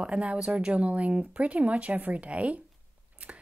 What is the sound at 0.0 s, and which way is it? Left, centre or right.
Speech, right.